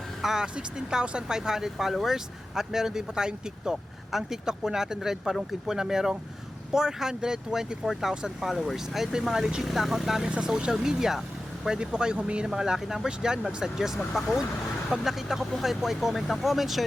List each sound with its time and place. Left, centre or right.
0.2 s speech: centre
10.2 s speech: centre